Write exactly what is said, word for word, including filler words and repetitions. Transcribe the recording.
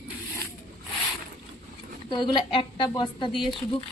তো এগুলো একটা বস্তা দিয়ে শুধু।